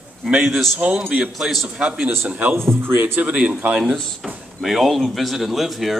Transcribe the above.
May this home be a place of happiness and health, creativity and kindness. May all who visit and live here.